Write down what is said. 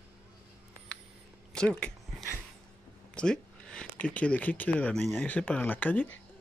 ¿Sí o qué? ¿Sí? ¿Qué quiere? ¿Qué quiere la niña? ¿Irse para la calle?